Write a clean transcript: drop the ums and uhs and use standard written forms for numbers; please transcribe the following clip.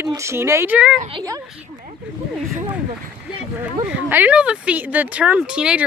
Teenager? A young teenager, you know, I didn't know the term teenager.